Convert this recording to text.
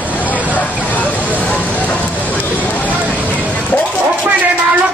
ผมไม่ได้มารถ